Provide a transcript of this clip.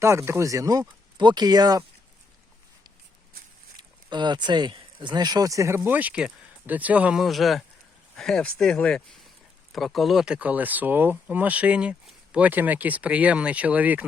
Так, друзі, ну, поки я знайшов ці грибочки, до цього ми вже встигли проколоти колесо у машині. Потім якийсь приємний чоловік.